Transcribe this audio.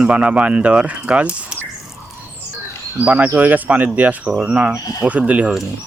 বানা বান দেওয়ার কাজ। বানাকে ওই গাছ পানি দিয়ে আসবো না, ওষুধ দিলে হবে না।